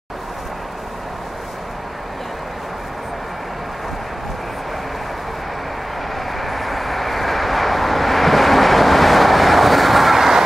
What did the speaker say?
(no speech)